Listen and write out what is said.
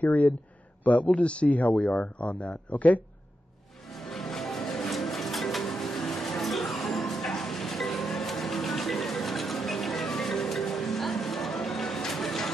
period, but we'll just see how we are on that, okay?